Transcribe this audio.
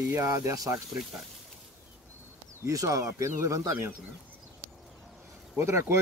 A 10 sacos por hectare. Isso apenas o levantamento, né? Outra coisa.